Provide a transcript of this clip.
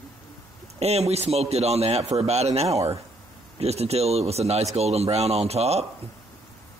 And we smoked it on that for about an hour, just until it was a nice golden brown on top.